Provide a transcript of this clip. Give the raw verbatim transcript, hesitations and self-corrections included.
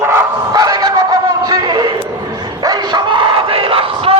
আস্থা রেখে কথা বলছি। এই সমাজ, এই রাষ্ট্র।